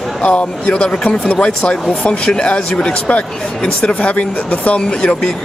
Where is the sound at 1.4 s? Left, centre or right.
Left.